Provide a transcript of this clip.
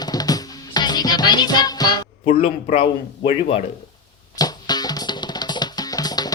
പുള്ളും പ്രാവും വഴിപാട്.